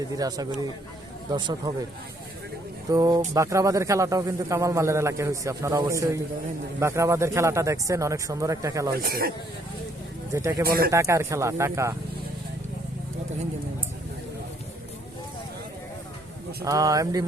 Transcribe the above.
ধীরে আশা করি দর্শক হবে। তো বাখরাবাদের খেলাটাও কিন্তু কামাল মালের এলাকায় হয়েছে। আপনারা অবশ্যই বাখরাবাদের খেলাটা দেখছেন, অনেক সুন্দর একটা খেলা হয়েছে, যেটাকে বলে টাকার খেলা, টাকা। এমডি।